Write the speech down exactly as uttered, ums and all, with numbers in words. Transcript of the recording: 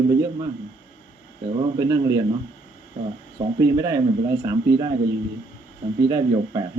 ไปเยอะมาก แต่ว่าต้องไปนั่งเรียนเนาะก็สองปีไม่ได้ไม่เป็นไรสามปีได้ก็ยังดีสามปีได้ประโยคแปด